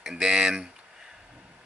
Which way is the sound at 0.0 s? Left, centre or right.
Centre.